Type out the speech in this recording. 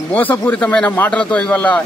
మోసపూరితమైన మాటలతో ఇవాళ.